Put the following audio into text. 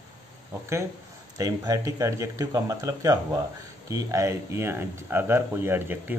Okay, तो emphatic adjective का मतलब क्या हुआ कि अगर कोई एडजेक्टिव।